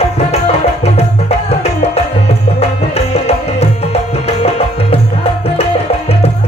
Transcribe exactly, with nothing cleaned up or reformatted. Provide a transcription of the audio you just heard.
शरारत समझाऊं मैं, ओ मेरे।